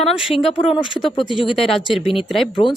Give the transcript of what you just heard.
জানান, সিঙ্গাপুরে অনুষ্ঠিত প্রতিযোগিতায় রাজ্যের বিনীত রায় ব্রোঞ্জ।